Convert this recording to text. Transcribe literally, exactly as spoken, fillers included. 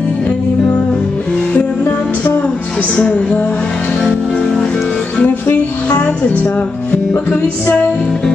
Anymore. We have not talked for so long. And if we had to talk, what could we say?